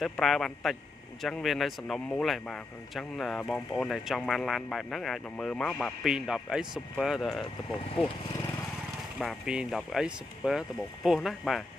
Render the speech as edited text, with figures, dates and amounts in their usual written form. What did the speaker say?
ទៅប្រើបានតិចអញ្ចឹងវានៅសំណុំមូលហើយបាទអញ្ចឹងបងប្អូនដែលចង់បានឡានបែបហ្នឹងអាចមកមើលមកបាទ2 10អី Super ដបូខ្ពស់បាទ2 10អី Super ដបូខ្ពស់ណាបាទ។